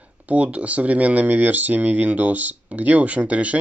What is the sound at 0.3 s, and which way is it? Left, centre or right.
Speech, right.